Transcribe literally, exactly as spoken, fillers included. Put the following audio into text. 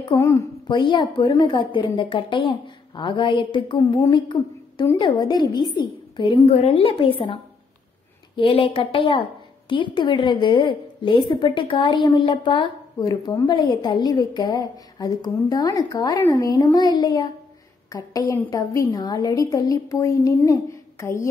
வரைக்கும் பொய்யா பொறுமை காத்திருந்த கட்டையன் ஆகாயத்துக்கும் பூமிக்கும் துண்ட உதறி வீசி பெருங்குரல்ல பேசினான். ஏலே கட்டையா, தீர்த்து விடுறது லேசுப்பட்டு காரியம் இல்லப்பா. ஒரு பொம்பளைய தள்ளி வைக்க அதுக்கு உண்டான காரணம் வேணுமா இல்லையா? கட்டையன் தவ்வி நாலடி தள்ளி போய் நின்னு கைய.